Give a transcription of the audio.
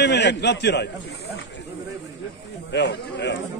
Imenjak, natiraj. Evo, evo.